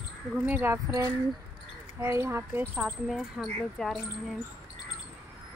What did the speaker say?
घूमेगा। फ्रेंड है यहाँ पे, साथ में हम लोग जा रहे हैं।